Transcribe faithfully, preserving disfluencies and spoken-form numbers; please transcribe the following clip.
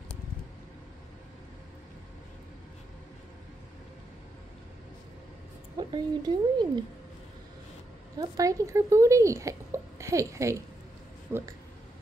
What are you doing? Stop biting her booty. Hey, hey, hey. Look.